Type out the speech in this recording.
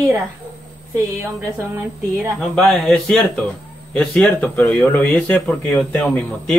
Sí, hombre, son mentiras. No, va, es cierto, pero yo lo hice porque yo tengo mis motivos.